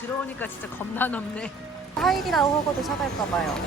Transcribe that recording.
들어오니까 진짜 겁나 넓네. 하이디라오 훠궈도 사갈까봐요.